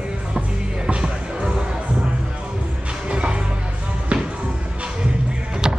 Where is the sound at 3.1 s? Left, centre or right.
Right.